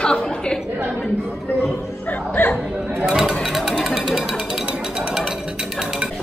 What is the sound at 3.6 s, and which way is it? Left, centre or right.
Speech, centre.